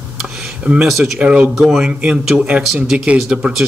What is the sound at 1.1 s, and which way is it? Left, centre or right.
A man's voice, centre.